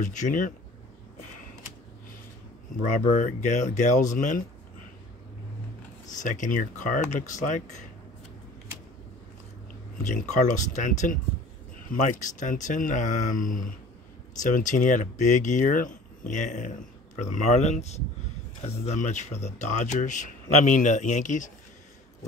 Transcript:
Jr., Robert Gelsman, second year card looks like. Giancarlo Stanton, Mike Stanton, 17, he had a big year, yeah, for the Marlins. Hasn't done much for the Dodgers. I mean the Yankees.